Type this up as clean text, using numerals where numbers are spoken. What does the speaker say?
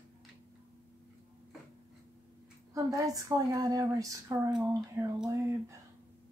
I basically got every screw on here lubed.